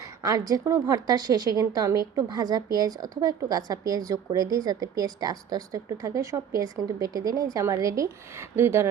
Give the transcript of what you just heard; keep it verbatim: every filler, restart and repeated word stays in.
আর যে কোনো ভর্তার শেষে কিন্তু আমি একটু ভাজা পেঁয়াজ অথবা একটু কাঁচা পেঁয়াজ যোগ করে দিই, যাতে পেঁয়াজটা আস্তে আস্তে একটু থাকে। সব পেঁয়াজ কিন্তু বেটে দিই না, যে আমার রেডি দুই ধরনের।